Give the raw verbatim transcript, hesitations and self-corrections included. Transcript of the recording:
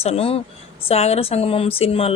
సాగర సంగమం సినిమాలో.